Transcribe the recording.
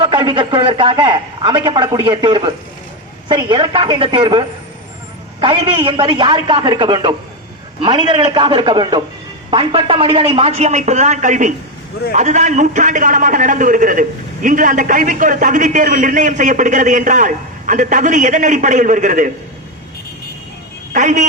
கல்வி கற்பதற்காக அமைக்கப்படக்கூடிய தேர்வு. சரி, எதற்காக இந்த தேர்வு? கல்வி என்பது யாருக்காக இருக்க வேண்டும்? மனிதர்களுக்காக இருக்க வேண்டும். பண்பட்ட மனிதனை மாற்றி அமைப்பதுதான் கல்வி. அதுதான் நூற்றாண்டு காலமாக நடந்து வருகிறது. இன்று அந்த கல்விக்கு ஒரு தகுதி தேர்வு நிர்ணயம் செய்யப்படுகிறது என்றால் அந்த தகுதி எதன் அடிப்படையில் வருகிறது? கல்வி.